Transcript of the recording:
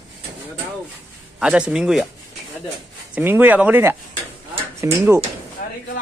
Nggak tahu. Ada seminggu ya? Ada. Seminggu ya Bang Udin ya? Hah? Seminggu. Hari ke